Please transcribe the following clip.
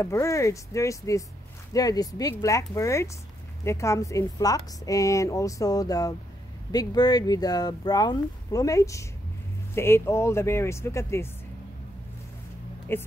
Birds, there are these big black birds that comes in flocks, and also the big bird with the brown plumage. They ate all the berries. Look at this. It's